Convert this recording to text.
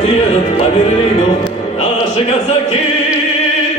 Едут по Берлину наши казаки.